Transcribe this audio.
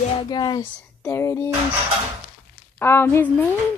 Yeah, guys, there it is. His name